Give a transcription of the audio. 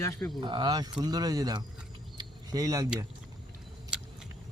আসবে পুরো। সুন্দর হয়েছে, দাও, সেই লাগছে।